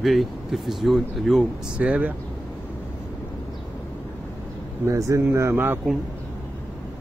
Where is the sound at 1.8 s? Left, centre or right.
Centre.